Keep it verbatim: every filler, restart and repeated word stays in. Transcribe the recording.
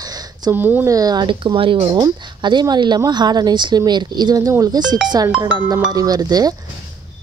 So மூணு அடுக்கு மாதிரி வரும். அதே மாதிரி இல்லாமல் ஹார்ட் அனைஸ்லேயுமே இருக்குது. இது வந்து உங்களுக்கு சிக்ஸ் ஹண்ட்ரட் அந்த மாதிரி வருது.